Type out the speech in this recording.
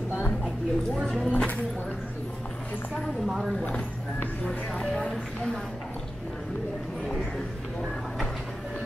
Fun at the award-winning Fort Worth Zoo. Discover the modern West, historic stockyards, and nightlife in our new.